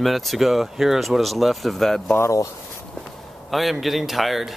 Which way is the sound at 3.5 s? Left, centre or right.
Centre.